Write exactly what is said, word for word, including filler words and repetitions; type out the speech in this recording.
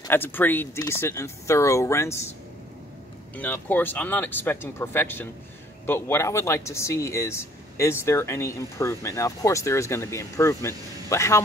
That's a pretty decent and thorough rinse. Now, of course, I'm not expecting perfection, but what I would like to see is, is there any improvement? Now, of course, there is gonna be improvement, but how